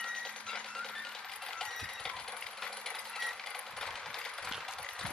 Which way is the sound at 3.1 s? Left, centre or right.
Centre.